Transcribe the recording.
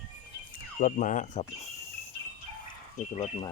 รถม้าครับ นี่คือรถม้า